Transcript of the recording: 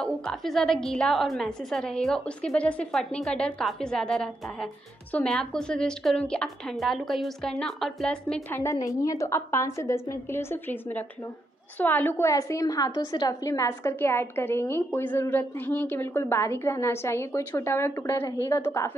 वो काफ़ी ज़्यादा गीला और मैसी सा रहेगा, उसकी वजह से फटने का डर काफ़ी ज़्यादा रहता है। सो मैं आपको सजेस्ट करूँ कि आप ठंडा आलू का यूज़ करना, और प्लस में ठंडा नहीं है तो आप 5 से 10 मिनट के लिए उसे फ्रीज़ में रख लो। सो आलू को ऐसे ही हम हाथों से रफली मैश करके ऐड करेंगे, कोई ज़रूरत नहीं है कि बिल्कुल बारीक रहना चाहिए, कोई छोटा बड़ा टुकड़ा रहेगा तो काफ़ी।